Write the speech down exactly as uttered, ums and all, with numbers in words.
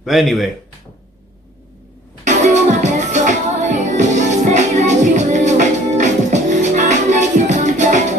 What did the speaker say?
But anyway. Do my best for you. Say that you will. I'll make you comfortable.